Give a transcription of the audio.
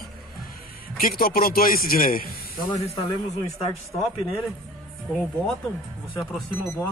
O que que tu aprontou aí, Sidney? Então nós instalamos um start-stop nele, com o bottom. Você aproxima o bottom.